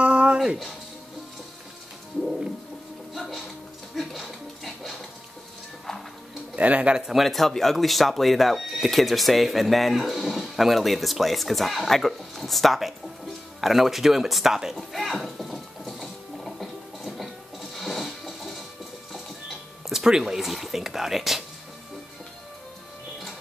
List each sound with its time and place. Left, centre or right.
0.0 s music: right
3.2 s music: centre
6.5 s a man's voice: right
7.0 s speech: centre
7.2 s speech: centre
14.8 s a sound: centre
19.9 s speech: centre